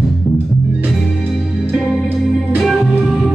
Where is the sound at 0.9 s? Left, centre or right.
Centre.